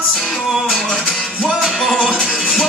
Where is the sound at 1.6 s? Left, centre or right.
Centre.